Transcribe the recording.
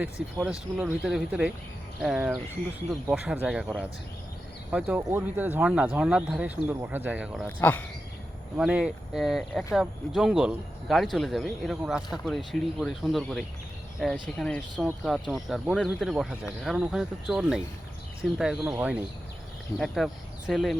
দেখছি ফরেস্টগুলোর ভিতরে ভিতরে সুন্দর সুন্দর বসার জায়গা করা আছে। হয়তো ওর ভিতরে ঝর্ণার ধারে সুন্দর বসার জায়গা করা আছে। মানে একটা জঙ্গল, গাড়ি চলে যাবে এরকম রাস্তা করে, সিঁড়ি করে, সুন্দর করে, সেখানে চমৎকার চমৎকার বনের ভিতরে বসার জায়গা, কারণ ওখানে তো চোর নেই, ছিনতাইয়ের কোনো ভয় নেই। একটা ছেলে।